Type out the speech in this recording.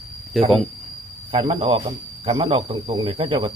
เจอของ คันมันออกตรงๆเนี่ยเขาเจ้าก็